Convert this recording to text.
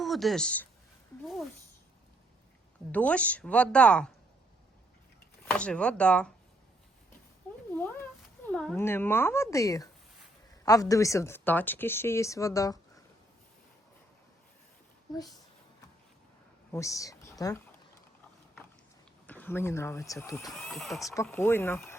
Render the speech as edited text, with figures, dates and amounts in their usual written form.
Будеш? Дощ. Дощ, вода. Кажи, вода. Мама. Нема води? А дивися, в тачці ще є вода. Ось. Ось, так? Мені подобається тут. Тут так спокійно.